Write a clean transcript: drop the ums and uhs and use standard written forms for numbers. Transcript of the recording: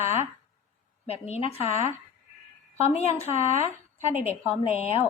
แบบนี้นะคะ พร้อมหรือยังคะ ถ้าเด็กๆพร้อมแล้ว